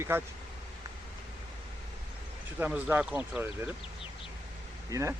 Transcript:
Birkaç çıtamızı daha kontrol edelim. Yine.